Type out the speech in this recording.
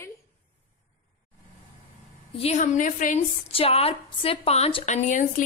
ये हमने फ्रेंड्स 4 से 5 अनियंस।